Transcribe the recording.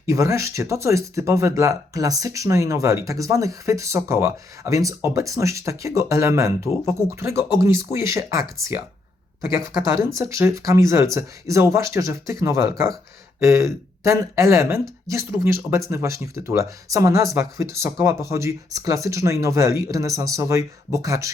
I wreszcie to, co jest typowe dla klasycznej noweli, tak zwany chwyt sokoła, a więc obecność takiego elementu, wokół którego ogniskuje się akcja. Tak jak w Katarynce czy w Kamizelce. I zauważcie, że w tych nowelkach ten element jest również obecny właśnie w tytule. Sama nazwa Chwyt Sokoła pochodzi z klasycznej noweli renesansowej Boccaccio.